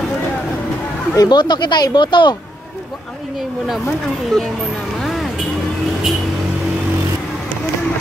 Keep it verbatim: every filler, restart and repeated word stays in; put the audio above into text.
Iboto kita, iboto. Ang ingay mo naman, ang ingay mo naman.